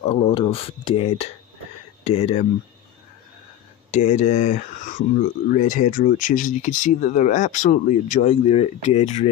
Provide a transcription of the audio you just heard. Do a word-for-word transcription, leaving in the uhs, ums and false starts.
A lot of dead, dead, um, dead uh, redhead roaches, and you can see that they're absolutely enjoying their dead.